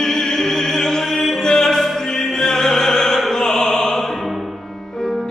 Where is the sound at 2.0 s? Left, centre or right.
Centre.